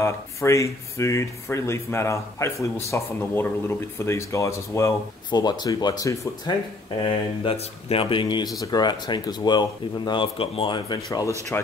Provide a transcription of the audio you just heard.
Free food, free leaf matter. Hopefully we'll soften the water a little bit for these guys as well. 4x2 by 2 foot tank, and that's now being used as a grow out tank as well, even though I've got my Ventralis tray.